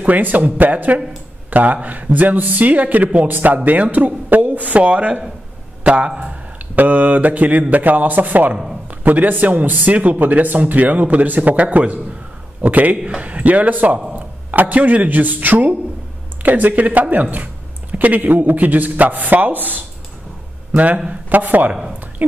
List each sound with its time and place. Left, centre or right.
0.0 s speech: right